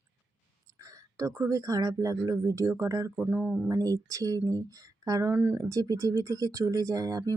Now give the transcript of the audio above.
তো খুবই খারাপ লাগলো, ভিডিও করার কোনো মানে ইচ্ছেই নেই, কারণ যে পৃথিবী থেকে চলে যায় আমি।